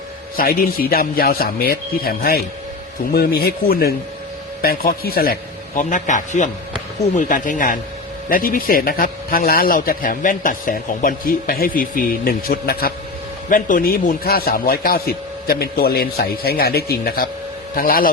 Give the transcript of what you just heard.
สายดินสีดำยาว 3 เมตรที่แถมให้ ถุงมือมีให้คู่หนึ่ง แปรงเคาะขี้สแลกพร้อมหน้ากากเชื่อม คู่มือการใช้งาน และที่พิเศษนะครับ ทางร้านเราจะแถมแว่นตัดแสงของบอนชิไปให้ฟรีๆ 1 ชุดนะครับ แว่นตัวนี้มูลค่า 390 จะเป็นตัวเลนส์ใสใช้งานได้จริงนะครับ ทางร้านเรา